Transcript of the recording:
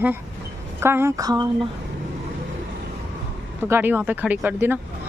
है कहाँ है खाना, तो गाड़ी वहाँ पे खड़ी कर दी ना।